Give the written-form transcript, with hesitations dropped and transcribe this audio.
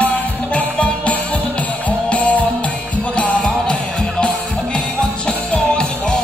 บนบ้านบนคนจะเหนืออ่อนก็ถ้ามาแน่นอนกี่วันฉันก็จะนอ